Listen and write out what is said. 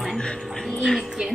Iinit yan.